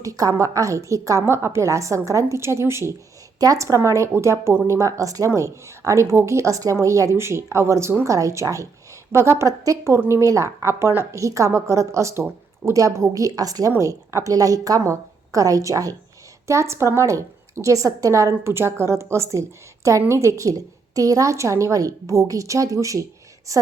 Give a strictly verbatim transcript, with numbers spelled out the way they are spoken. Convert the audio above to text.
कामं आहेत ही कामं आपल्याला संक्रांतीच्या दिवशी, त्याचप्रमाणे उद्या पौर्णिमा असल्यामुळे आणि भोगी असल्यामुळे या दिवशी आवर्जून करायची आहे. बघा, प्रत्येक पौर्णिमेला आपण ही कामं करत असतो. उद्या भोगी असल्यामुळे आपल्याला ही कामं करायची आहे. त्याचप्रमाणे जे सत्यनारायण पूजा करत असतील त्यांनी देखील तेरा जानेवारी भोगीच्या दिवशी.